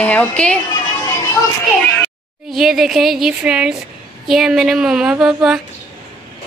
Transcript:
हैं। Okay. Okay. ये देखें जी फ्रेंड्स, ये है मेरे मम्मा पापा।